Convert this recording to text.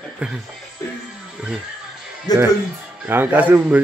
Ghetto youth. Ankasa mu.